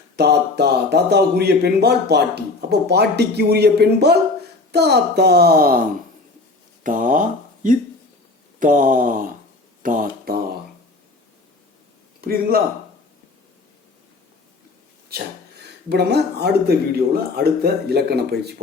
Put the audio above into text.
தாத்தா, தாத்தாவுக்குரிய பெண்பால் பாட்டி. அப்போ பாட்டிக்கு உரிய பெண்பால் தாத்தா. தா இத்தா தாத்தா. புரியுதுங்களா? சரி, இப்போ நம்ம அடுத்த வீடியோவில் அடுத்த இலக்கண பயிற்சி.